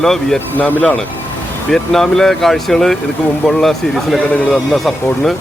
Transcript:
വിയറ്റ്നാമിലാണ്. വിയറ്റ്നാമിലെ കാഴ്ചകൾ ഇതിക്ക് മുമ്പുള്ള സീരീസിലൊക്കെ നിങ്ങൾ തന്ന സപ്പോർട്ടിന്.